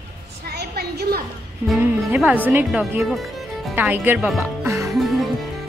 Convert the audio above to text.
हे बाजून एक डॉगी आहे बघ, टायगर बाबा.